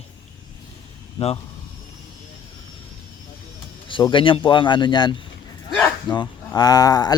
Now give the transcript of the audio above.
No? So ganyan po ang ano niyan, no?